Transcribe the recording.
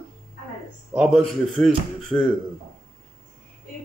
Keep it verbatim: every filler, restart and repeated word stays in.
À Manosque. Ah bah je l'ai fait, je l'ai fait. Euh. Et